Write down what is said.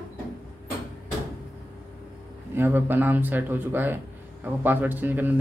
यहाँ पर आपका नाम सेट हो चुका है। आपको पासवर्ड चेंज करना।